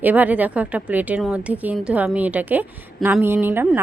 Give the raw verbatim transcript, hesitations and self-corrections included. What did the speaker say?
এবারে দেখো একটা প্লেটের মধ্যে কিন্তু আমি এটাকে নামিয়ে নিলাম।